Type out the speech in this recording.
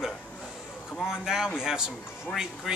Come on down. We have some great, great